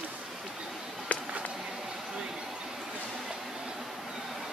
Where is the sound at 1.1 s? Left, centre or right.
Left.